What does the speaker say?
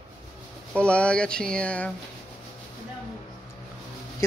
Olá, gatinha.